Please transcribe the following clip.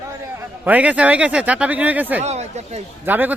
হয়ে গেছে, হয়ে গেছে, চারটা বিক্রি হয়ে গেছে। যাবে।